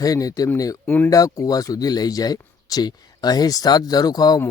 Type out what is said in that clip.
થઈને તેમને ઊંડા કૂવા સુધી લઈ જાય છે. અહીં સાત ઝરૂખાઓ.